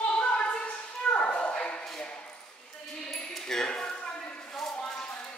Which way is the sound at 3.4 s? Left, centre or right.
Centre.